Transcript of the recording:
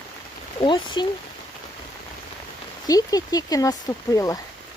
Осінь тільки-тільки наступила.